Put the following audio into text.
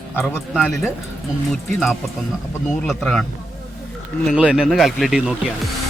64-ൽ 341. അപ്പോൾ 100-ൽ എത്ര കാണും? നിങ്ങൾ തന്നെ ഒന്ന് കാൽക്കുലേറ്റ് ചെയ്ത് നോക്കിയാൽ മതി.